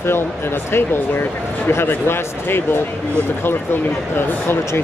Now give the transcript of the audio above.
Film in a table where you have a glass table with the color filming, color change.